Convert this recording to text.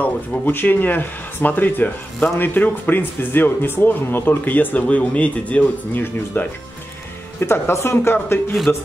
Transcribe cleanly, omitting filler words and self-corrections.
В обучение. Смотрите, данный трюк в принципе сделать несложно, но только если вы умеете делать нижнюю сдачу. Итак, тасуем карты и